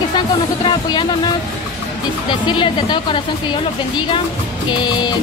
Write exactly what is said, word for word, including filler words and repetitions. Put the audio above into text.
Que están con nosotros apoyándonos, decirles de todo corazón que Dios los bendiga, que